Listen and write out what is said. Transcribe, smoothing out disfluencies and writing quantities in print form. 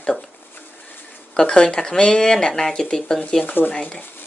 ទុក្ខក៏ឃើញថាគ្មានអ្នកណាជាទីពឹងជាងខ្លួនឯងទេ។